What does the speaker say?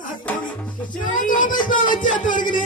వచ్చేంతవరకు.